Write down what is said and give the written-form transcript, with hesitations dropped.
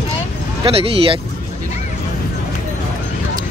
Cái này cái gì vậy?